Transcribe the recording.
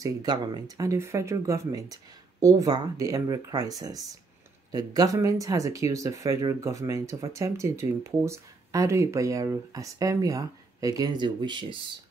State government and the federal government over the emirate crisis. The government has accused the federal government of attempting to impose Ado Bayero as emir against the wishes.